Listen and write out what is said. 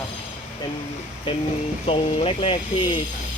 เป็นทรงแรก ๆที่